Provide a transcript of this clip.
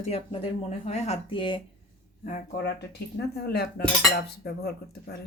যদি আপনাদের মনে হয় হাত দিয়ে করাটা ঠিক না, তাহলে আপনারা গ্লাভস ব্যবহার করতে পারেন।